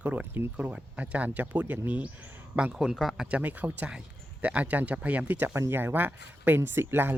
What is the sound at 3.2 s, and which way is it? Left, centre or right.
Speech, right.